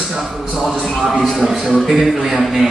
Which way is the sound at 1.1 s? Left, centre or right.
Centre.